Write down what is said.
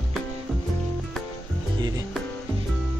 ये।